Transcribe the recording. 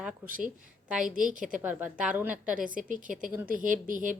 খুশি তাই দিয়েই খেতে পারবা। দারুণ একটা রেসিপি, খেতে কিন্তু হেভি হেভি।